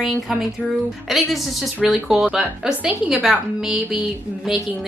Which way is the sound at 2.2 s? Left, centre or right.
Centre.